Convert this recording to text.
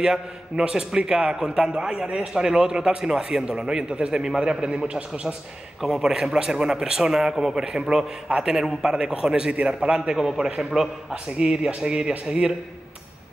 No se explica contando, ay, haré esto, haré lo otro, tal, sino haciéndolo, ¿no? Y entonces de mi madre aprendí muchas cosas, como por ejemplo a ser buena persona, como por ejemplo a tener un par de cojones y tirar para adelante, como por ejemplo a seguir y a seguir y a seguir.